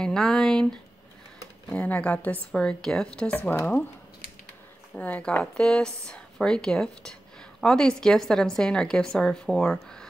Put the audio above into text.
And I got this for a gift as well. And I got this for a gift. All these gifts that I'm saying are gifts are for